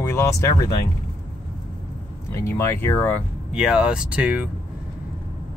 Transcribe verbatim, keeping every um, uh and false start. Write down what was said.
We lost everything. And you might hear a, yeah, us too.